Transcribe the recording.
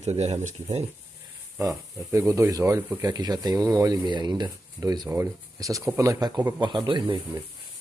Viajar mês que vem. Ó, pegou dois óleos, porque aqui já tem um óleo e meio ainda. Dois óleos. Essas compras nós faz compra pra passar 2 meses mesmo.